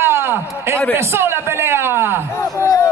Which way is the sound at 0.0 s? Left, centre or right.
Right.